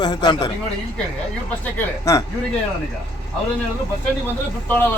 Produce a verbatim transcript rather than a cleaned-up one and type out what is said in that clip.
ಅಂತಾರೆ. ಈಗ ನೋಡಿ, ಇಲ್ಲಿ ಕೇಳಿ, ಇವ್ರ ಪ್ರಶ್ನೆ ಕೇಳಿ. ಹಾ. ಇವರಿಗೆ ಹೇಳೋಣ ಈಗ. ಅವ್ರೇನ್ ಹೇಳಿದ್ರು, ಬಸ್ ಸ್ಟ್ಯಾಂಡಿಗೆ ಬಂದ್ರೆ ದುಡ್ಡು ತೊಗೊಳಲ್ಲ.